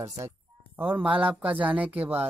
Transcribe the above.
और माल आपका जाने के बाद।